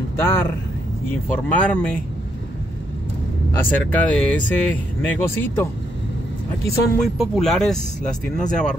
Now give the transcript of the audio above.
Preguntar, informarme acerca de ese negocito. Aquí son muy populares las tiendas de abarrotes.